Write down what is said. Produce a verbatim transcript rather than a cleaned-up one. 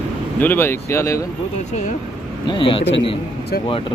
जोली भाई, क्या लेगा? बहुत अच्छा है। नहीं, अच्छा नहीं है। वाटर।